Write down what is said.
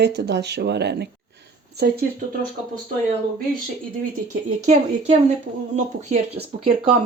Далі вареник. Це тісто трошки постояло більше і дивіться, яке воно з пухирками.